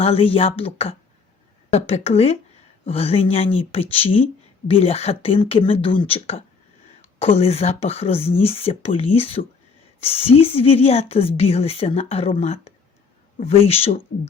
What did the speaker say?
Яблука. Запекли в глиняній печі біля хатинки Медунчика. Коли запах рознісся по лісу, всі звірята збіглися на аромат. Вийшов.